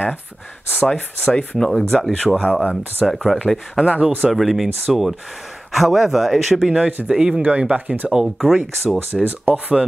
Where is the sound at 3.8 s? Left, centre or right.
Centre.